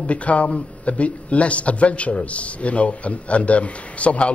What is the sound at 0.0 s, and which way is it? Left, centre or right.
Speech, left.